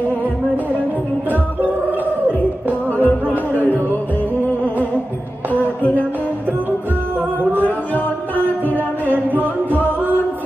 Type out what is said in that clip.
มาได้เรื่องตรง ริดรอยมาได้เรื่องแต่ ปาติละแมนตรง ขอบคุณครับ ย้อนปาติละแมนทอนทอน